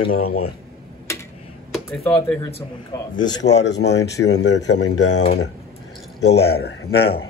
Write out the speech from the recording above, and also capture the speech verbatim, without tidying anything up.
In the wrong way. They thought they heard someone cough. This squad is mine too, and they're coming down the ladder. Now,